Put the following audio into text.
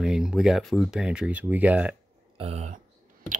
I mean, we got food pantries, we got